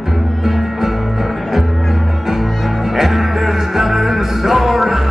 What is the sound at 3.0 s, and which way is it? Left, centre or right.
Music, centre.